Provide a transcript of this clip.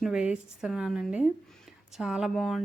వేయిస్తున్నానండి. చాలా బాగుంటుంది.